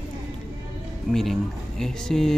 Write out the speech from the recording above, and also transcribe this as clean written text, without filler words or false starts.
Miren, ese